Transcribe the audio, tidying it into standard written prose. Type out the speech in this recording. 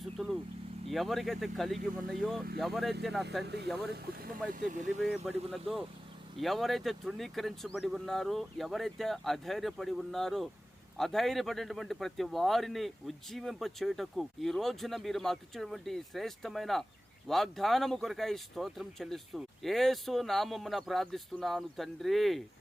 పరిస్థితులు ఎవరికైతే కలిగి ఉన్నాయో, ఎవరైతే నా తండ్రి ఎవరి కుటుంబం అయితే వెలివేయబడి ఉన్నదో, ఎవరైతే తృణీకరించబడి ఉన్నారో, ఎవరైతే అధైర్యపడి ఉన్నారో, అధైర్యపడినటువంటి ప్రతి వారిని ఉజ్జీవింప చేయుటకు ఈ రోజున మీరు మాకు ఇచ్చినటువంటి శ్రేష్టమైన వాగ్దానము కొరకై స్తోత్రం చెల్లిస్తూ యేసు నామమున ప్రార్థిస్తున్నాను తండ్రి.